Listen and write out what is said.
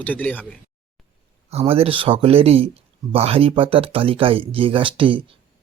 পুঁতে দিলেই হবে। আমাদের সকলেরই বাহারি পাতার তালিকায় যে গাছটি।